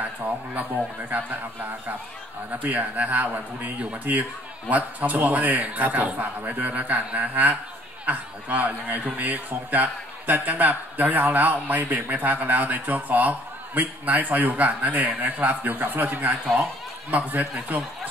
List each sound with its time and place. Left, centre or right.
0.0 s a man's voice: right